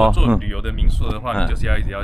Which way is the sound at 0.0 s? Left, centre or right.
Centre.